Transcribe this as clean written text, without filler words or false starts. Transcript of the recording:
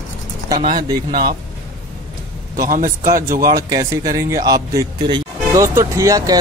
हटाना है, देखना आप। तो हम इसका जुगाड़ कैसे करेंगे आप देखते रहिए। दोस्तों ठिया।